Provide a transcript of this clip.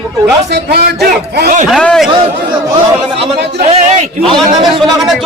আমার নামে স্লোগানের।